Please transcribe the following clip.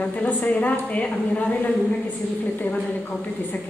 Durante la sera e ammirare la luna che si rifletteva nelle coppe di sake.